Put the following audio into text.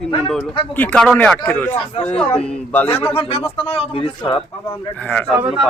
3 ঘন্টা হলো। কি কারণে আটকে রয়েছে? এই বালি ব্রিজ খারাপ। হ্যাঁ। তার জন্য।